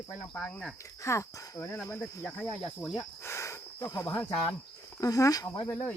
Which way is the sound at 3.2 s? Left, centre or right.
Left.